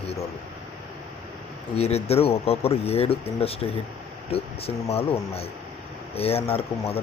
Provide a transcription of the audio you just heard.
హీరోలు. వీరిద్దరూ ఒక్కొక్కరు 7 ఇండస్ట్రీ హిట్ సినిమాలు ఉన్నాయి. ఏఎన్నార్కు మొదటి.